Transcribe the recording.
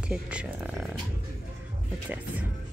Tetra. What's this?